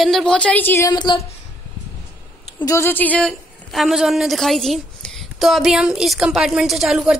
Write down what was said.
अंदर बहुत सारी चीज़ें हैं, मतलब जो जो चीज़ें अमेज़न ने दिखाई थी। तो अभी हम इस कंपार्टमेंट से चालू करते।